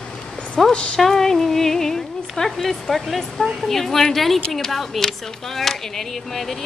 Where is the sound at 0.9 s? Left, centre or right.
Centre.